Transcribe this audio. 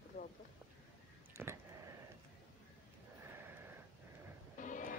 Робот.